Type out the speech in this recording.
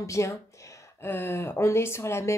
Bien. On est sur la même